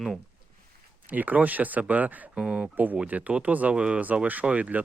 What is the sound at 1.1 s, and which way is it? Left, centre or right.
Speech, right.